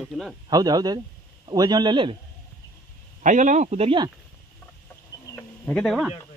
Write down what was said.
हौ दे, हौ दे। वो जौन ले ले। हाई वाला हो, कुदरिया। देखे, देखबा?